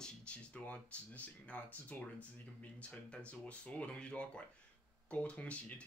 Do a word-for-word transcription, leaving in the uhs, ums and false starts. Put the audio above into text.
其实都要执行。那制作人只是一个名称，但是我所有东西都要管，沟通协调。